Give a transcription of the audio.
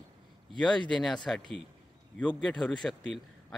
यश देण्यासाठी योग्य ठरू शकतील.